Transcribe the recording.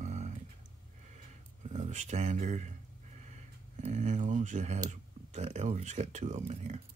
Another standard. And as long as it has that, oh, it's got two of them in here.